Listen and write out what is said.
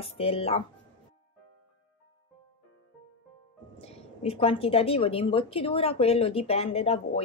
Stella. Il quantitativo di imbottitura, quello dipende da voi.